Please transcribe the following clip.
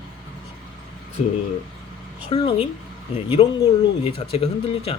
그 헐렁임? 네, 이런 걸로 얘 자체가 흔들리지.